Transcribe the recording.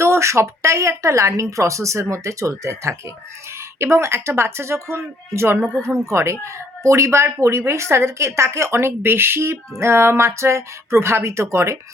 তো সবটাই একটা লার্নিং প্রসেসের মধ্যে চলতে থাকে। এবং একটা বাচ্চা যখন জন্মগ্রহণ করে, পরিবার পরিবেশ তাকে অনেক বেশি মাত্রায় প্রভাবিত করে।